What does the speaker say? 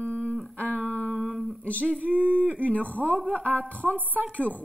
J'ai vu une robe à 35 €.